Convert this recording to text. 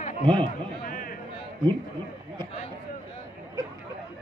हाँ।